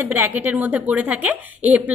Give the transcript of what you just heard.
ব্র্যাকেটের মধ্যে পড়ে থাকে এ।